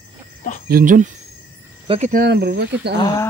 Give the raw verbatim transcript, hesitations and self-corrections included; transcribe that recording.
Junjun. Bakit na bro? Bakit na ano?